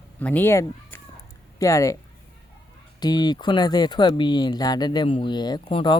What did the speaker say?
မနေ့ကပြတဲ့ဒီ80ထွက်ပြီးရင်လာတတ်တဲ့မူရဲ့ခွန်ထောင်း။